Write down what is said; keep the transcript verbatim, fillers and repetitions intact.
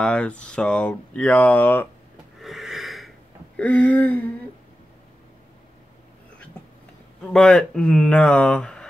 So, yeah. But no.